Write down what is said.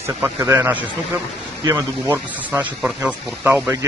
Все пак къде е нашия снукър? Имаме договорка с нашия партньор Спортал БГ.